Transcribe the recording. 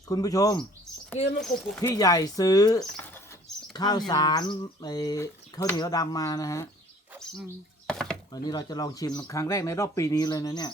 คุณผู้ชม กินแล้วมันกรุบ พี่ใหญ่ซื้อ ข้าวสารไอ้ข้าวเหนียวดำมานะฮะ อืม วันนี้เราจะลองชิมครั้งแรกในรอบปีนี้เลยนะเนี่ย